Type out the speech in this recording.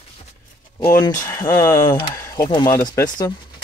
Und hoffen wir mal das Beste.